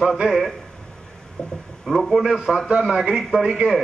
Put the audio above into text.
સાથે લોકોને સાચા નાગરિક તરીકે.